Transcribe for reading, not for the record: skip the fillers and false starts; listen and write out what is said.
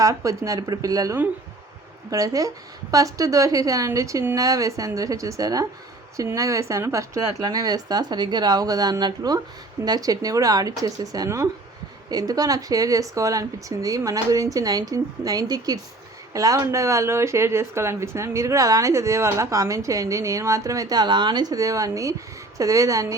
Sharp వచ్చినారు ఇప్పుడు పిల్లలు. ఇక్కడైతే ఫస్ట్ దోశ వేసానండి, చిన్నగా వేసాను దోశ. చూసారా, చిన్నగా వేసాను. ఫస్ట్ అట్లానే వేస్తా, సరిగ్గా రావు కదా అన్నట్లు. ఇందాక చట్నీ కూడా ఆడిచ్చేసేసాను. ఎందుకో నాకు షేర్ చేసుకోవాలనిపించింది. మన గురించి 1990 కిడ్స్ ఎలా ఉండేవాళ్ళు షేర్ చేసుకోవాలనిపించింది. మీరు కూడా అలానే చదివేవాళ్ళ? కామెంట్ చేయండి. నేను మాత్రం అయితే అలానే చదివేదాన్ని.